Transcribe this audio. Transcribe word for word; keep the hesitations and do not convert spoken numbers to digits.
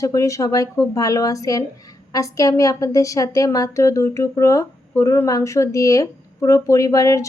আশা করি সবাই খুব ভালো আছেন। আজকে আমি আপনাদের সাথে মাত্র দুই টুকরো গরুর মাংস দিয়ে পুরো পরিবারের।